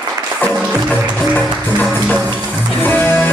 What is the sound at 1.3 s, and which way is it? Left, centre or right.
Music, left.